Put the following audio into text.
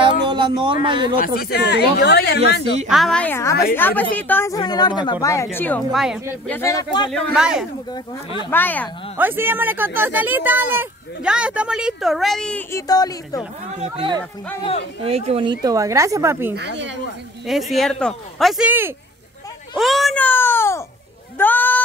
La norma y el otro. Y yo y Armando. Ah, vaya. Ah, pues sí, todos esos en el orden, vaya, chivo, vaya. Yo soy la cuarta. Vaya. Vaya. Hoy sí, démosle con todo. ¿Está lista, Ale? Ya estamos listos, ready y todo listo. Ey, qué bonito va. Gracias, papi. Es cierto. Hoy sí. 1, 2.